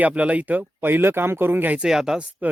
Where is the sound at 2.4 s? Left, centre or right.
Right.